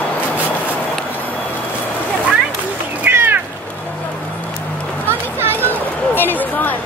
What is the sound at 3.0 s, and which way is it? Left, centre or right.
Cat, right.